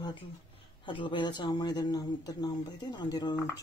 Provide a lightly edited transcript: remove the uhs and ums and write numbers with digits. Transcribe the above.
هاد البيضات هما اللي درناهم بيضين، غنديروا لهم.